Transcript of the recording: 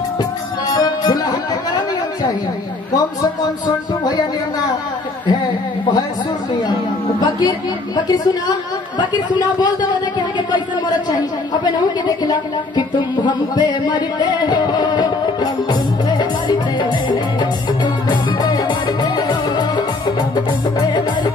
दुल्हा के करा नियम चाहिए, कम से कम सोंटू भैया नियम ना है भैंसुर नियम। बकीर सुना, बोल दो कि हमके कैसन मरद चाहिए। अपन हूं के देखला कि तुम हम पे मरते हो, हम तुम पे मरते हैं, तुम हम पे मरते हो, हम तुम पे मरते।